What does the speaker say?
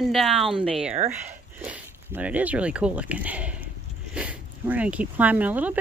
Down there, but it is really cool looking. We're gonna keep climbing a little bit.